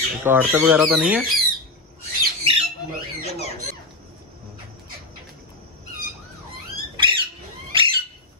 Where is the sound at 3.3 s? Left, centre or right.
Left.